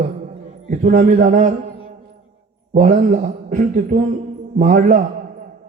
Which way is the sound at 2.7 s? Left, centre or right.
Right.